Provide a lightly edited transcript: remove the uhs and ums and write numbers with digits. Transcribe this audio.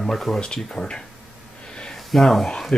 Micro SD card. Now, the